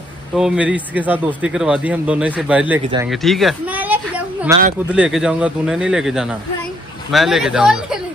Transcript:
तो मेरी इसके साथ दोस्ती करवा दी, हम दोनों इसे बाहर लेके जाएंगे, ठीक है? मैं लेके जाऊंगा। मैं खुद लेके जाऊंगा, तूने नहीं लेके जाना, मैं लेके जाऊंगा।